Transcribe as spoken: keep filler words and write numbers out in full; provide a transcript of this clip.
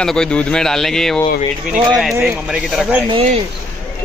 तो कोई दूध में डालने की वो वेट भी नहीं करेगा, ऐसे ही ममरे की तरह खाएगा। नहीं।